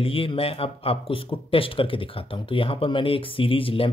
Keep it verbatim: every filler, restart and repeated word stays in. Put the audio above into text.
चलिए मैं अब आपको इसको टेस्ट करके दिखाता हूँ। तो यहाँ पर मैंने एक सीरीज लैंप।